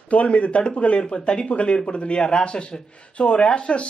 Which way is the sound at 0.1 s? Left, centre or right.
Left.